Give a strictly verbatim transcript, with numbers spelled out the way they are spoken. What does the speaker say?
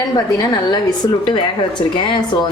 பார்த்தீங்கன்னா நல்லா விசில் விட்டு வேக வச்சுருக்கேன். ஸோ.